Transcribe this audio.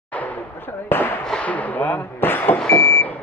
That's all right.